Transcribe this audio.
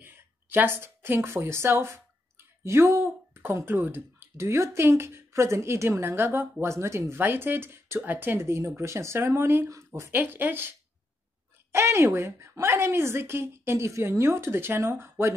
Just think for yourself. You conclude. Do you think President ED Mnangagwa was not invited to attend the inauguration ceremony of HH? Anyway, my name is Ziki, and if you're new to the channel, why